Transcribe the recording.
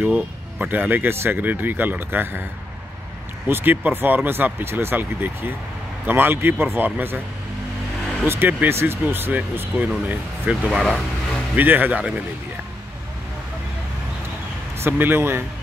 जो पटियाले के सेक्रेटरी का लड़का है, उसकी परफॉर्मेंस आप पिछले साल की देखिए, कमाल की परफॉर्मेंस है। उसके बेसिस पे उसको इन्होंने फिर दोबारा विजय हजारे में ले लिया है। सब मिले हुए हैं।